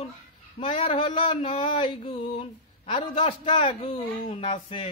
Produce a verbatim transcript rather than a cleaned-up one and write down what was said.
মায়ার হলো নয় গুণ, আর দশটা গুণ আছে।